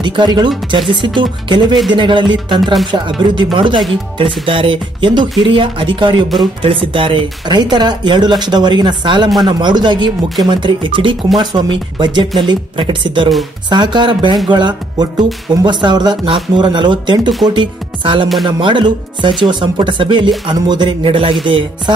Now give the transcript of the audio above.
ಅಧಿಕಾರಿಗಳು ಚರ್ಚಿಸಿದ್ದು, ಕೆಲವೇ ದಿನಗಳಲ್ಲಿ ತಂತ್ರಾಂಶ ಅಭಿವೃದ್ಧಿ ಮಾಡುವುದಾಗಿ ತಿಳಿಸಿದ್ದಾರೆ ಎಂದು ಹಿರಿಯ ಅಧಿಕಾರಿಯೊಬ್ಬರು ತಿಳಿಸಿದ್ದಾರೆ. ರೈತರ 2 ಲಕ್ಷದವರೆಗಿನ ಸಾಲ ಮನ್ನಾ ಮಾಡುವುದಾಗಿ ಮುಖ್ಯಮಂತ್ರಿ HD Kumaraswamy ಬಜೆಟ್ನಲ್ಲಿ ಪ್ರಕಟಿಸಿದ್ದರು. ಸಹಕಾರ ಬ್ಯಾಂಕ್ಗಳ ಒಟ್ಟು 9,448 ಕೋಟಿ ಸಾಲ ಮನ್ನಾ ಮಾಡಲು ಸಚಿವ ಸಂಪುಟ ಸಭೆಯಲ್ಲಿ ಅನುಮೋದನೆ ನೀಡಲಾಗಿದೆ.